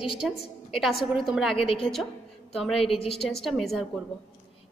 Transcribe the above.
Resistance, এটা আশা করি তোমরা আগে দেখেছো। তো আমরা এই রেজিস্ট্যান্সটা মেজার করব।